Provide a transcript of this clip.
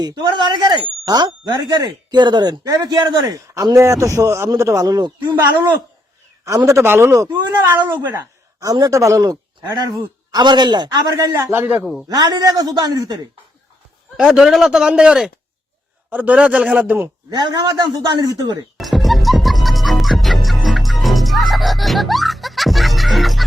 তোমার ধরে কে রে? হ্যাঁ? ধরে কে রে? কে রে ধরেন? এবে কি আর ধরে? আপনি তো একটা ভালো লোক। তুমি ভালো লোক। আমি তো একটা ভালো লোক। তুই না ভালো লোক বেটা। আপনি একটা ভালো লোক। হেডার ভূত। আবার গাইলা। আবার গাইলা। লাঠি রাখো। লাড়ি দেখো সুতানির ভিতরে। এ ধরে গেল তো বান্ধে ওরে, ওরে ধরে জেলখানার দিমু। জেল খামার দাম সুতানির ভিতরে।